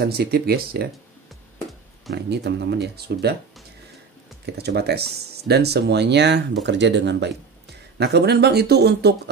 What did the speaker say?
Sensitif guys ya. Nah ini teman-teman ya, sudah kita coba tes dan semuanya bekerja dengan baik. Nah kemudian Bang, itu untuk